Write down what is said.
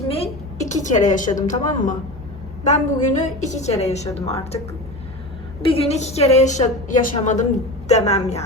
İki kere yaşadım, tamam mı? Ben bugünü iki kere yaşadım artık. Bir gün iki kere yaşamadım demem yani.